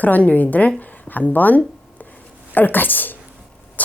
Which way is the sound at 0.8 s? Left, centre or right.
Left.